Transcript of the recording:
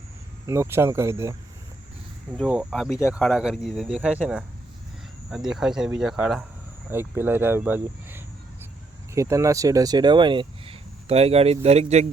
નુકસાન કરી દે. જો આ બીજા ખાડા કરી દીધા, દેખાય છે ને? આ દેખાય છે બીજા ખાડા. એક પેલા રહ્યા બાજુ ખેતરના શેડા શેડા હોય ને તો એ ગાડી દરેક જગ્યાએ.